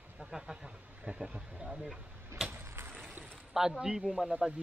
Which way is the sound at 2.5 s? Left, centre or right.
Right.